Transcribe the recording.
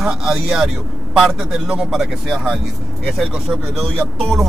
A diario, pártete el lomo para que seas alguien. Ese es el consejo que yo le doy a todos los